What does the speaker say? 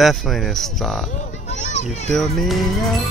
Definitely need to stop. You build me up.